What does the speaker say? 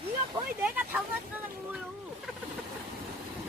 이거 거의 내가 다 만드는 거예요.